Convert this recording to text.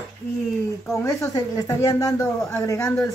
Y con eso se le estarían dando, agregando el